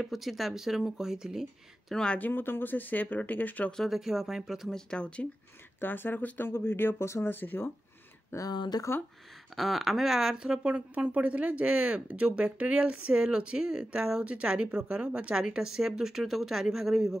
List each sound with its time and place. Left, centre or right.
0.0 s speech: centre
2.1 s speech: left
3.9 s speech: centre
4.6 s speech: centre
5.8 s speech: left
7.3 s speech: left
8.4 s speech: left
9.6 s speech: centre